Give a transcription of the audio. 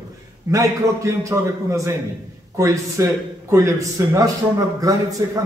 Najkrotkijem čoveku na zemlji, koji je se našao na granice.